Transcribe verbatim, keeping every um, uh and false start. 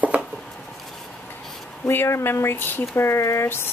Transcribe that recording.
We Are Memory Keepers.